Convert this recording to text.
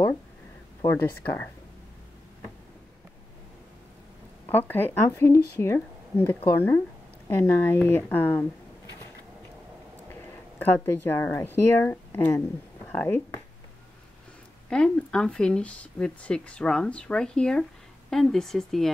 For the scarf. Okay, I'm finished here in the corner, and I cut the yarn right here and hide. And I'm finished with 6 rounds right here, and this is the